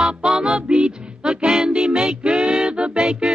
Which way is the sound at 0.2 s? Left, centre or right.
Right.